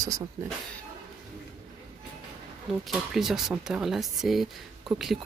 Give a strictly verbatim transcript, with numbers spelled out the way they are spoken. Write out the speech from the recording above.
Soixante-neuf. Donc il y a plusieurs senteurs. Là, c'est coquelicot.